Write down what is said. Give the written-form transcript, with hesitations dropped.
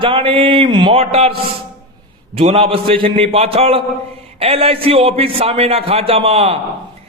જાણી મોટર્સ, જૂના બસ સ્ટેશનની પાછળ, એલઆઈસી ઓફિસ સામેના ખાંચામાં.